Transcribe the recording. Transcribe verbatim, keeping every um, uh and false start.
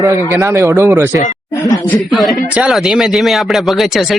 કે નાનો એવો ડુંગરો છે. ચાલો, ધીમે ધીમે આપણે પગથિયા.